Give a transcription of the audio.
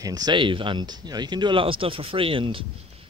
Can save, and you know, you can do a lot of stuff for free, and